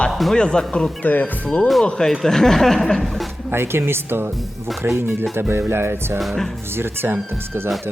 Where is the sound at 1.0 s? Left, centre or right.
Left.